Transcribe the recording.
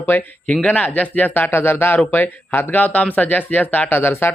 रुपये. हिंगणा जास्तीत जास्त 8010 रुपये. हातगाव तामसा जास्तीत जास्त 8060.